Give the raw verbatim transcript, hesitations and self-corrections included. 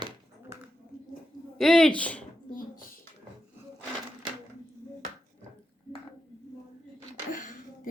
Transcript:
Üç. Üç.